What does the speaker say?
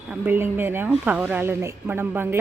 Building మీదనేమో పావురాలు ఉన్నాయి. మనం బంగ్లా.